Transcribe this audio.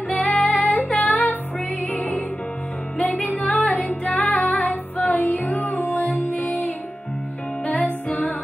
Men are free. Maybe not and die for you and me. But